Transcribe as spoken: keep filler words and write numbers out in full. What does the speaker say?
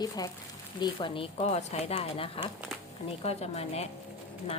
แพ็คดีกว่านี้ก็ใช้ได้นะคะ อันนี้ก็จะมาแนะน